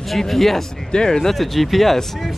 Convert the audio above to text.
GPS, Darren, that's a GPS.